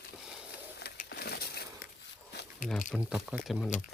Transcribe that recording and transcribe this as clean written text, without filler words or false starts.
เวลาฝนตกก็จะมาหลบ